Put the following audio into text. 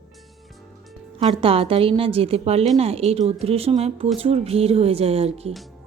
আর তাড়াতাড়ি না যেতে পারলে না এই রোদ্দুরের সময় প্রচুর ভিড় হয়ে যায় আর কি।